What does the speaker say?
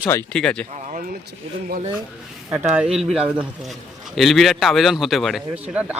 6, ঠিক আছে। আর আমার মনে হচ্ছে প্রথম বলে একটা এলবির আবেদন হতে পারে। এলবির একটা আবেদন হতে পারে। এবার সেটা।